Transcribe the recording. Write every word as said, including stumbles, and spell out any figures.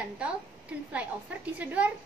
Tol dan flyover di Sidoarjo.